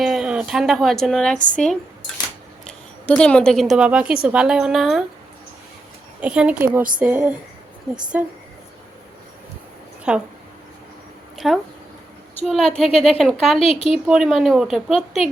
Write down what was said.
ঠান্ডা হওয়ার জন্য রাখছি। দুধের মধ্যে কিন্তু বাবা কিছু ভালোও না। এখানে কি পড়ছে দেখছেন? খাও খাও। চুলা থেকে দেখেন কালি কি পরিমাণে ওঠে প্রত্যেক।